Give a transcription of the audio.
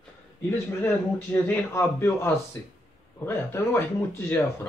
الا جمعنا هاد المتجهتين AB و AC غيعطيونا واحد المتجهه أخرى.